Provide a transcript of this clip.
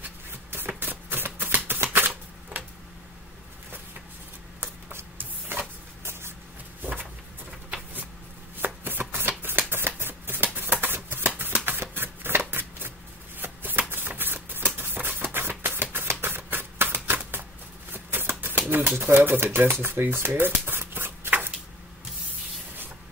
Losers Club with the Justice, please, Spirit.